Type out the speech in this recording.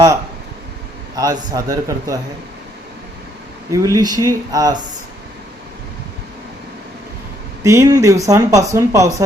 आज सादर करतो आहे. इवलीशी आस. 3 दिवसांपासून पावसा.